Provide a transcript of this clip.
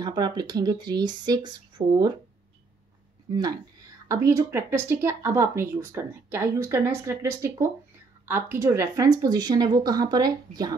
यहाँ पर आप लिखेंगे 3 6 4 9। अब ये जो करेक्टरिस्टिक है अब आपने यूज़ करना है। क्या यूज़ करना है इस करेक्टरिस्टिक को? आपकी जो रेफरेंस पोजीशन है वो कहाँ पर है? यहाँ।